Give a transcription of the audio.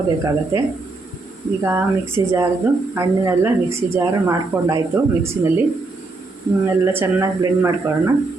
ಬೇಕಾಗತ್ತೆ. ಈಗ mixie ಜಾರ್ದು ಹಣ್ಣನ್ನೆಲ್ಲ mixie ಜಾರು ಮಾಡ್ಕೊಂಡಾಯಿತು. ಮಿಕ್ಸಿನಲ್ಲಿ ಎಲ್ಲ ಚೆನ್ನಾಗಿ ಬ್ಲೆಂಡ್ ಮಾಡ್ಕೊಳ್ಳೋಣ.